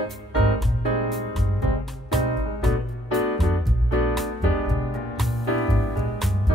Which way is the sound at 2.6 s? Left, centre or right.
Centre.